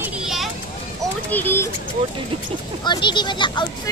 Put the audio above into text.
है OTD। OTD। OTD मतलब outfit.